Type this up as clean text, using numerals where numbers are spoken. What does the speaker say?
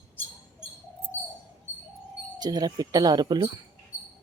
చూసారా పిట్టల అరుపులు.